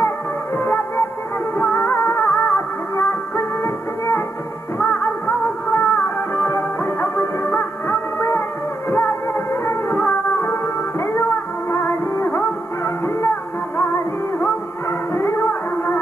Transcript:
يا بيت الأشواق، يا كل اثنين ما عرفوا فراق، والحب جمعهم بيت يا بيت الأشواق، حلوة أمانيهم حلوة أغانيهم، حلوة.